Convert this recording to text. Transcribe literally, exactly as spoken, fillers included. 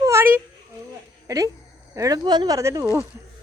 പോവാടി. എടി, എവിടെ പോവാന്ന് പറഞ്ഞിട്ട് പോവും.